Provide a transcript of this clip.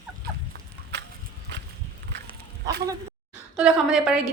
তো দেখো আমাদের এপারে।